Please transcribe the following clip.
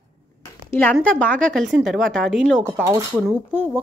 ఇలా అంతా బాగా కలిసిన తర్వాత దీనిలో ఒక పావు స్పూన్ ఉప్పు,